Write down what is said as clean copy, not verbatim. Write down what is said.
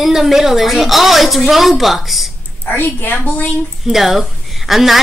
In the middle, there's it's Robux. Are you gambling? No, I'm not.